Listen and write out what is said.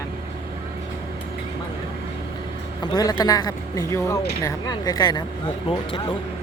อำเภอรัตนะครับนี่อยู่นะครับใกล้ๆนะครับ6 โล7 โล